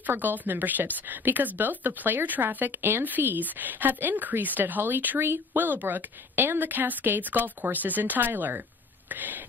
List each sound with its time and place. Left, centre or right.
0.0 s a woman's voice: right